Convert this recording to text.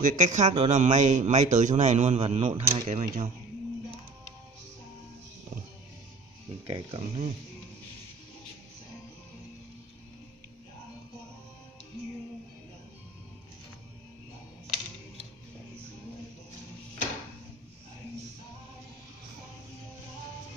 Cái cách khác đó là may tới chỗ này luôn và nộn hai cái vào trong. Mình kẻ cắm thế.